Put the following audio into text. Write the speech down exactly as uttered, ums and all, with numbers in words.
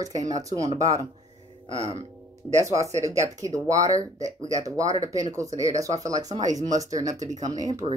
Came out too on the bottom. Um, that's why I said we got to keep the water. That we got the water, the pentacles, and the air. That's why I feel like somebody's mustering up to become the emperor.